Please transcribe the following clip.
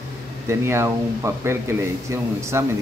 Tenía un papel que le hicieron un examen.